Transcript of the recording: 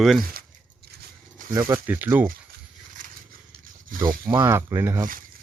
น แล้วก็ติดลูก ดกมากเลยนะครับ